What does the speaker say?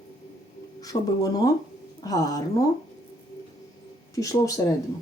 Щоб воно гарно пішло всередину.